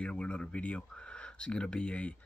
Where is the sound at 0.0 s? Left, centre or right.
Centre.